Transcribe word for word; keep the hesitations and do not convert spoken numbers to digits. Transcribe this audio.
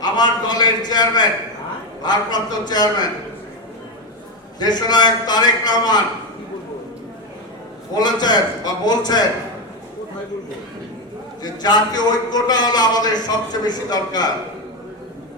আমার দলের চেয়ারম্যান, ভারপ্রাপ্ত চেয়ারম্যান দেশনায়ক তারেক রহমান বলেছেন বা বলছেন যে জাতীয় ঐক্যটা হলো আমাদের সবচেয়ে বেশি দরকার।